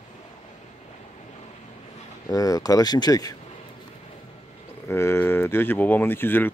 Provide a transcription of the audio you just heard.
Kara Şimşek. Diyor ki babamın 250.